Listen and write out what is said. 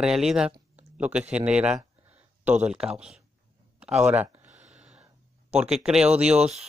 Realidad lo que genera todo el caos. Ahora, ¿por qué creó Dios?